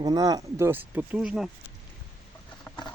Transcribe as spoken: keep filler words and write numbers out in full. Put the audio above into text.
Вона досить потужна.